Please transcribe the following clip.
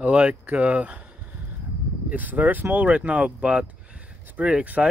Like, it's very small right now, but it's pretty exciting.